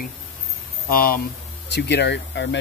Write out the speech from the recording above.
To get our